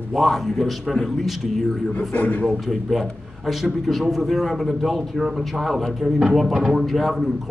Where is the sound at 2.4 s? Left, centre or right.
Centre.